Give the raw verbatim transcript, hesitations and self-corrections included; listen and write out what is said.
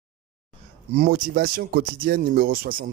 Motivation quotidienne numéro soixante.